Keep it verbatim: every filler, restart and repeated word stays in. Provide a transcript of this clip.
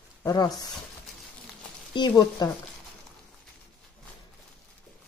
Раз. И вот так.